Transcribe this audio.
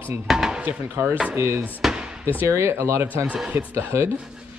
In different cars is this area, a lot of times it hits the hood.